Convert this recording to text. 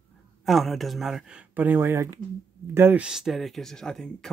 I don't know, it doesn't matter. But anyway, that aesthetic is just, I think,